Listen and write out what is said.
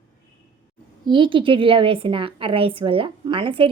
ఈ కిచిడిలో వేసిన రైస్ వల్ల మన